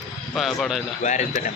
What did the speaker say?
पाया पडायला.